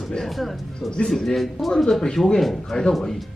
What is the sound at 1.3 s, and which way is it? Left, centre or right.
Speech, centre.